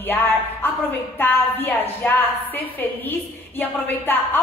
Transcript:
Aproveitar, viajar, ser feliz e aproveitar.